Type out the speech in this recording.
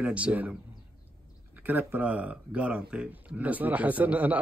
ديالهم. الكريب راه garantie. صراحة أنا.